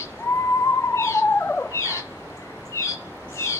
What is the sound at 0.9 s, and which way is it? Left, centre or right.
Bird, left.